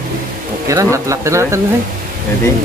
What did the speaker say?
Okay ra, latlaten natin eh. Ready?